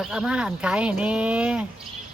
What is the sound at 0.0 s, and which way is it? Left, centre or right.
Speech, centre.